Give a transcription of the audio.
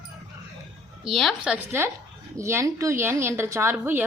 F such that N to N என்ற சார்பு.